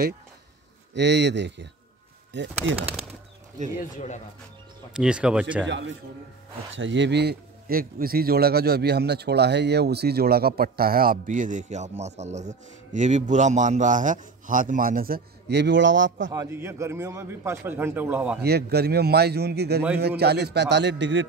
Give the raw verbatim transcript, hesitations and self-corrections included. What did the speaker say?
ये ये देखिए, ये ये रहा। ये जोड़ा का, ये इसका बच्चा है। अच्छा, ये भी एक इसी जोड़ा का जो अभी हमने छोड़ा है, ये उसी जोड़ा का पट्टा है। आप भी ये देखिए आप माशाल्लाह से, ये भी बुरा मान रहा है हाथ मारने से। ये भी उड़ा हुआ आपका? हाँ जी, ये गर्मियों में भी पाँच पाँच घंटे उड़ा हुआ है। ये गर्मियों मई जून की गर्मी में चालीस पैंतालीस डिग्री।